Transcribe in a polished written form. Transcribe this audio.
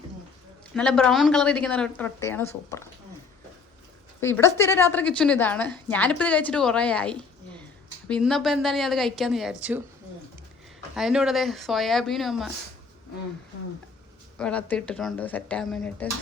നല്ല brown colour ഇരിക്കുന്ന റൊട്ടിയാണ് super. അപ്പോൾ ഇവിടെ സ്ഥിരം രാത്രി കിച്ചൺ ഇതാണ്. ഞാനിപ്പോൾ ഇത് കഴിച്ചിട്ട് കുറേ ആയി. അപ്പോൾ ഇന്നപ്പോൾ എന്തായാലും ഞാൻ അത് കഴിക്കാമെന്ന് വിചാരിച്ചു. അതിന്റെ കൂടെ ദേ സോയാബീനും അമ്മ വെള്ളത്തിട്ടിട്ടുണ്ട് സെറ്റാകാൻ വേണ്ടിയിട്ട്.